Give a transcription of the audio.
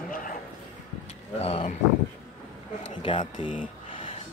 You got the